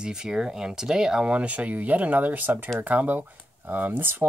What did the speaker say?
Zeef here, and today I want to show you yet another Subterror combo. This